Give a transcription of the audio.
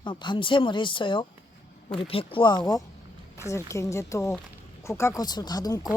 밤샘을 했어요. 우리 백구하고. 그래서 이렇게 이제 또 국화꽃을 다듬고.